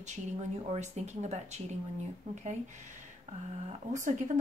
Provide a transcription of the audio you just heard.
Cheating on you or is thinking about cheating on you, okay? Also, given